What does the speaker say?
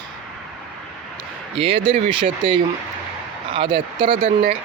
ഏതൊരു വിഷയത്തെയും അതെത്ര തന്നെ.